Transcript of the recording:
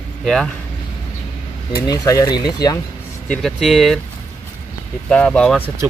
Ya. Ini saya rilis yang kecil-kecil. Kita bawa secukupnya.